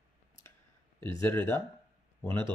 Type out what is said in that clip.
الزر ده ونضغط.